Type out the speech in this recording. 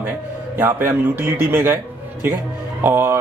है। यहाँ पे हम यूटिलिटी में गए, ठीक है, और।